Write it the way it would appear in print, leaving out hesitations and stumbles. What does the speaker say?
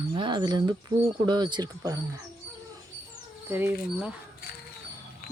அதுலேருந்து பூ கூட வச்சுருக்கு பாருங்கள், தெரியுதுங்களா?